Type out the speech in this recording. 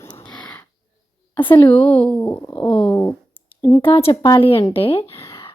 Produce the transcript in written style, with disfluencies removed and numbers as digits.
అసలు ఇంకా చెప్పాలి అంటే.